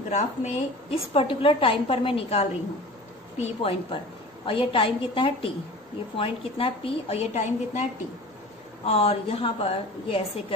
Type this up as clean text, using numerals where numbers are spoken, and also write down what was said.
Graph में इस particular time पर मैं निकाल रही हूँ P point पर, और ये टाइम कितना है टी, ये पॉइंट कितना है P और ये टाइम कितना है टी, और यहाँ पर ये ऐसे।